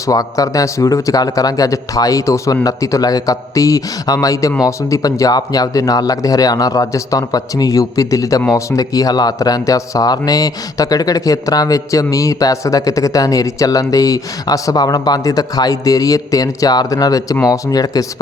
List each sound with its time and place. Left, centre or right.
0.1 s speech: left